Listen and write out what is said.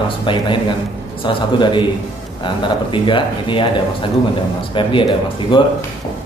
Langsung tanya-tanya dengan salah satu dari antara bertiga ini ya, ada Mas Agung, ada Mas Ferdi, ada Mas Tigor.